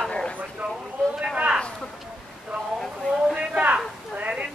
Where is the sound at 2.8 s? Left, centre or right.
Centre.